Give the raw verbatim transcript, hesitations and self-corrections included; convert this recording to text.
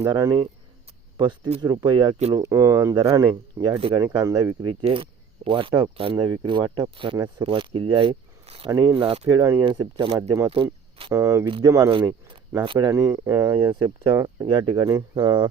दराने पस्तीस रुपये या किलो दराने या ठिकाणी कांदा विक्रीचे वाटप कांदा विक्री वाटप करण्यास सुरुवात केली आहे. आणि नाफेड आणि एन सी एफच्या माध्यमातून विद्यमानाने नाफेड आणि एन सी एफच्या या ठिकाणी.